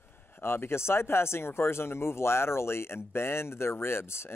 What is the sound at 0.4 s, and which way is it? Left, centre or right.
Speech, left.